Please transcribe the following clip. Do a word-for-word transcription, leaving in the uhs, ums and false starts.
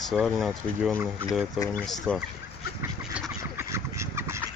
Специально отведенных для этого местах.